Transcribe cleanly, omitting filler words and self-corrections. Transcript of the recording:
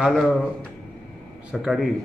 काल सकाळी.